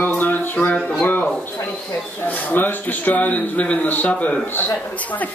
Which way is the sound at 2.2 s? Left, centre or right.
Left.